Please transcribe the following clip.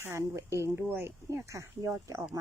ทานเองด้วย เนี่ยค่ะ ยอดจะออกมา